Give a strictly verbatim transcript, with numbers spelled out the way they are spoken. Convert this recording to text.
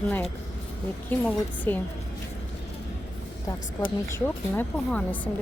Які молодці. Так, складничок непоганий.